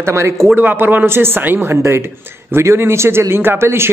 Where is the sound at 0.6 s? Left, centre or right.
Right.